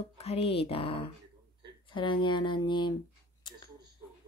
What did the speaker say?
하리이다. 사랑의 하나님,